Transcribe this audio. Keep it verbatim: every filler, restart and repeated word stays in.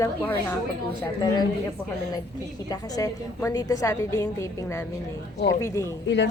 Lang po kami nakapag-usap, pero hindi na po kami nagkikita kasi Monday to Saturday yung taping namin eh. Oh, Every day. Ilan?